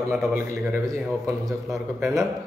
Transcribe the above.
Double click गरेपछि यहाँ open हुन्छ कलरको प्यानल।